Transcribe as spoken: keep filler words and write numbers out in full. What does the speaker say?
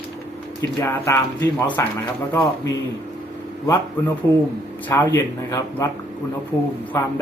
กินยาตามที่หมอสั่งนะครับ แล้วก็มี วัดอุณหภูมิเช้าเย็นนะครับ วัดอุณหภูมิความ